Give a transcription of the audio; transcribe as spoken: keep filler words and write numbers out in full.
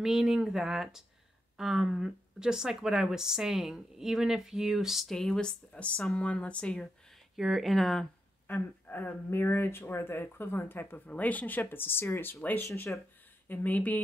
Meaning that, um, just like what I was saying, even if you stay with someone, let's say you're, you're in a, a, a marriage or the equivalent type of relationship, it's a serious relationship. It may be